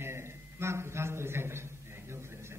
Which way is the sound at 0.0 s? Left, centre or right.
Right.